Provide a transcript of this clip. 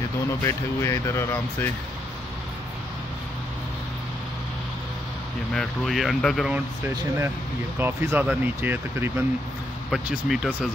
ये दोनों बैठे हुए हैं इधर आराम से। ये मेट्रो, ये अंडरग्राउंड स्टेशन है, ये काफ़ी ज़्यादा नीचे है, तकरीबन 25 मीटर से।